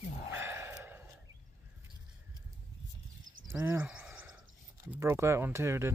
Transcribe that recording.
Yeah, broke that one too, didn't